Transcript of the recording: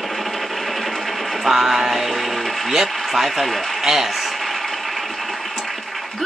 Five, yep, 500 S.